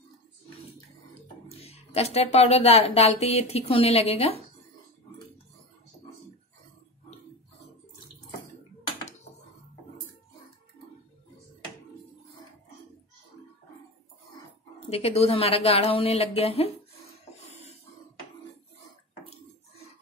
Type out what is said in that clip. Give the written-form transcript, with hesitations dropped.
Custard powder डालते ये ठीक होने लगेगा। देखिए दूध हमारा गाढ़ा होने लग गया है।